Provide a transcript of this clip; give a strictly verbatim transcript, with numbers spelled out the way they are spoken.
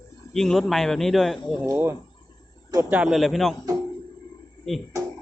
ยิ่งรถใหม่แบบนี้ด้วย โอ้โห จดจ้านเลยแหละพี่น้อง นี่